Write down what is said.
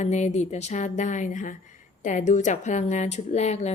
ในอดีตชาติได้นะคะ แต่ดูจากพลังงานชุดแรกแล้ว